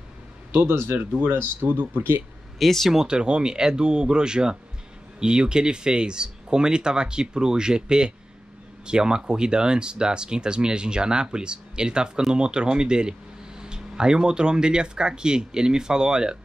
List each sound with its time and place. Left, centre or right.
0.5 s speech: right
1.1 s speech: right
2.6 s speech: centre
2.9 s speech: centre